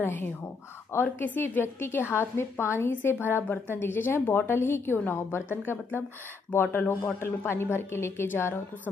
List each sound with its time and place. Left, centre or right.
0.0 s a woman's voice: left